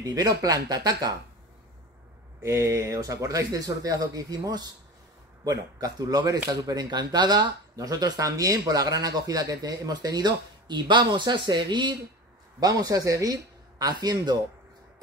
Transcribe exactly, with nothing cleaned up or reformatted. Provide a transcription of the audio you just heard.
Vivero Plantataca. Eh, ¿Os acordáis del sorteazo que hicimos? Bueno, Cactus Lover está súper encantada. Nosotros también, por la gran acogida que te hemos tenido. Y vamos a seguir, vamos a seguir haciendo.